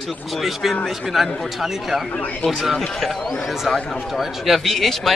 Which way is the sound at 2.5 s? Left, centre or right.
Centre.